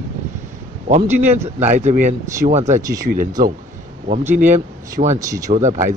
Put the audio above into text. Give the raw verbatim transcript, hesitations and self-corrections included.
我们今天来这边，希望再继续连中。我们今天希望祈求的牌。